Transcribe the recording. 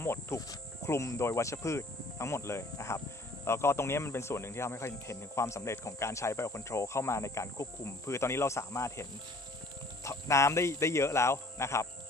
หมดถูกคลุมโดยวัชพืชทั้งหมดเลยนะครับ แล้วก็ตรงนี้มันเป็นส่วนหนึ่งที่ทำให้เห็นถึงความสำเร็จของการใช้ biocontrol เข้ามาในการควบคุมพืชตอนนี้เราสามารถเห็น น้ำได้เยอะแล้วนะครับ